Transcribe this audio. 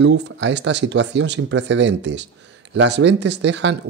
Club a esta situación sin precedentes. Las ventas dejan.